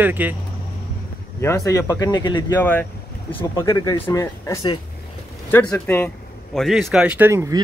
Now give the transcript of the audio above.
के यहाँ से यह पकड़ने के लिए दिया हुआ है, इसको पकड़ कर इसमें ऐसे चढ़ सकते हैं। और ये इसका स्टीयरिंग व्हील।